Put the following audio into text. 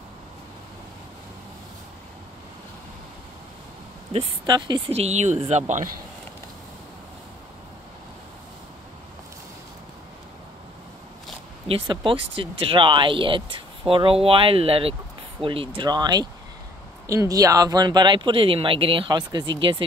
This stuff is reusable. You're supposed to dry it for a while, let it fully dry in the oven, but I put it in my greenhouse because it gets